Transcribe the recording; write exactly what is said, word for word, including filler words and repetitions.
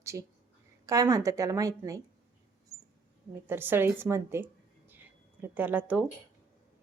काय म्हणतात त्याला माहीत नाही, मी तर सळईच म्हणते. तर त्याला तो.